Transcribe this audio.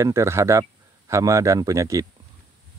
Terhadap hama dan penyakit.